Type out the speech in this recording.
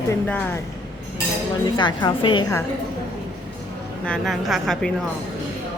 ขึ้นได้ บรรยากาศคาเฟ่ค่ะ นานั่งค่ะค่ะพี่น้อง